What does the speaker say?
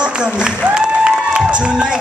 Welcome to a night.